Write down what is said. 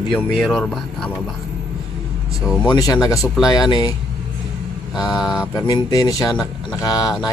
View mirror ba? Tama ba? So mo ni siya naga-supply ani. Perminti ni siya naka.